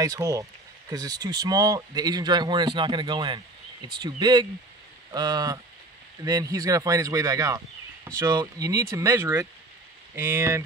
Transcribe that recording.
Hole, because it's too small, the Asian giant hornet's not going to go in. It's too big, then he's going to find his way back out. So you need to measure it and